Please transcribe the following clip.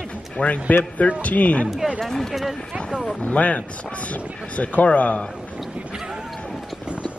Wearing bib 13, I'm good. I'm good as gold. Lance Sikora.